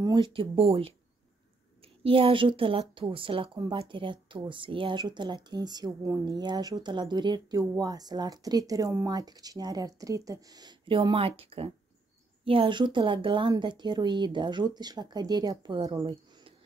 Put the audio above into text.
Multe boli. Ea ajută la tuse, la combaterea tusei, ea ajută la tensiune, ea ajută la dureri de oase, la artrită reumatică, cine are artrită reumatică. Ea ajută la glanda tiroidă, ajută și la căderea părului.